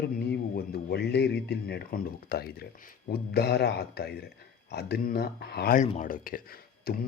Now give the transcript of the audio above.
ನೀವು ಒಂದು ಒಳ್ಳೆ ರೀತಿಲಿ ನಡ್ಕೊಂಡು ಹೋಗ್ತಾ ಇದ್ದರೆ, ಉದ್ಧಾರ ಆಗ್ತಾಯಿದ್ರೆ, ಅದನ್ನು ಹಾಳು ಮಾಡೋಕ್ಕೆ ತುಂಬ.